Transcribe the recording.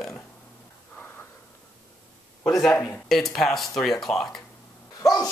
What does that mean? It's past 3 o'clock. Oh,